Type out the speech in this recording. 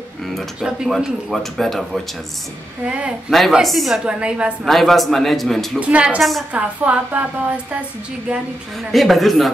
Shopping mingi. Watupe hata vouchers. Eh. Naivas. Si ni watu wa Naivas, man. Naivas management, look for us. Tunachanga Carrefour hapa, Power Star, sijui gani tunaenda. Eh, by the way, tuna.